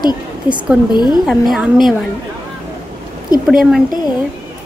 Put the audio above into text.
తీసుకొని పోయి అమ్మేవాళ్ళు. ఇప్పుడు ఏమంటే.